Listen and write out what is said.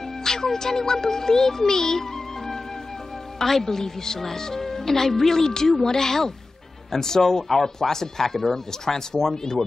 Why won't anyone believe me? I believe you, Celeste, and I really do want to help. And so, our placid pachyderm is transformed into a